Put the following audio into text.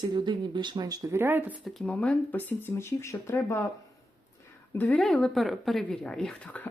Цій людині більш-менш довіряєте. Це такий момент по сімці мечів, що треба довіряй, але перевіряй, як то кажуть.